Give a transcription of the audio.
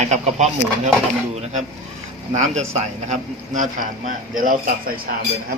กับกระเพาะหมูนะครับเรามาดูนะครับ น้ำจะใสนะครับน่าทานมาก เดี๋ยวเราตักใส่ชามเลยนะครับ